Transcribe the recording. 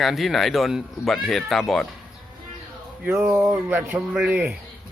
งานที่ไหนโดนอุบัติเหตุตาบอด อยู่วัดชลบุรี